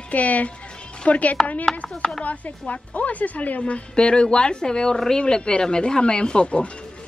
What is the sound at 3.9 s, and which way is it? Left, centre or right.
A woman's voice, left.